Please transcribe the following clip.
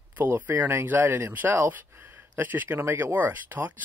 full of fear and anxiety themselves, that's just going to make it worse. Talk to